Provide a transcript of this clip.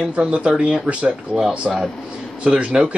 From the 30 amp receptacle outside. So there's no